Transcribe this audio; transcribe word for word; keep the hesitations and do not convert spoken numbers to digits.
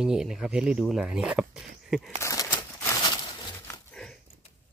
นี่นะครับเฮ็ดฤดูหนานี่ครับ